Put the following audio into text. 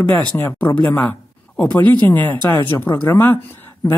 Svarbesnė problema, o politinė sąjūdžio programa.